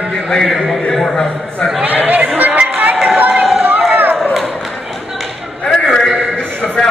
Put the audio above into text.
Get laid in the whorehouse second. At any rate, this is a family.